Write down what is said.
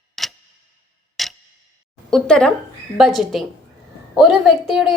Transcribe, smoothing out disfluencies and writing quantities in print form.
ഉത്തരം ബജറ്റിംഗ്. ഒരു വ്യക്തിയുടെ